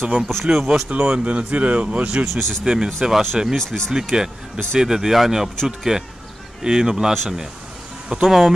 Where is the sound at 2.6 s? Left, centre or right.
Centre.